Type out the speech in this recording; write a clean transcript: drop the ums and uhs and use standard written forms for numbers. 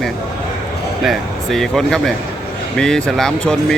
เนี่ยสี่คนครับเนี่ย มีฉลามชนมี